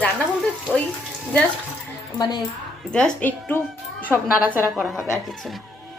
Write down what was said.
রান্না বলতে ওই জাস্ট একটু সব নাড়াচাড়া করা হবে, আর কিছু না।